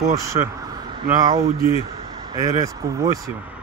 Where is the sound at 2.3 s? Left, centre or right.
Centre.